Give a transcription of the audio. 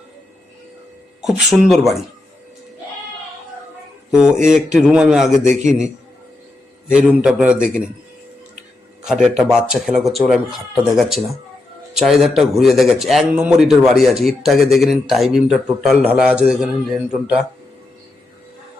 খুব সুন্দর বাড়ি। তো এই একটি রুম আমি আগে দেখিনি, এই রুমটা আপনারা দেখে নিন। খাটে একটা বাচ্চা খেলা করছে বলে আমি খাটটা দেখাচ্ছি না, চারিধারটা ঘুরিয়ে দেখাচ্ছি। 1 নম্বর ইটের বাড়ি আছে, ইটটাকে দেখে নিন, টাই বিমটা টোটাল ঢালা আছে, দেখে নিন রেন্টনটা।